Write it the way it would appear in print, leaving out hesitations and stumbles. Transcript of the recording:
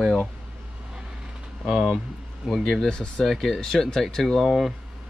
Well. We'll give this a second. It shouldn't take too long.